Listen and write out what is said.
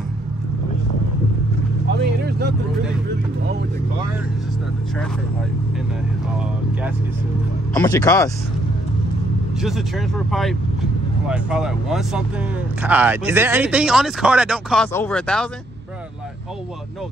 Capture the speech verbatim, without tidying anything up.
I mean, there's nothing really, really wrong with the car. It's just that the transfer pipe and the uh, gasket seal. How much it costs? Just a transfer pipe, like probably like one something. God, is there anything on this car that don't cost over a thousand? Bro, like, oh well, no.